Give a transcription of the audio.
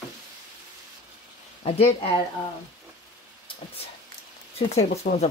I did add 2 tablespoons of